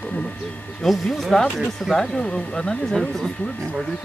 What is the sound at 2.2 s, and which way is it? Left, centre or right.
Speech, centre.